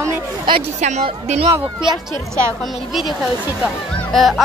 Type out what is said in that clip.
Oggi siamo di nuovo qui al Circeo, come il video che è uscito.